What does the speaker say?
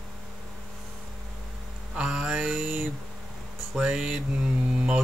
I played most.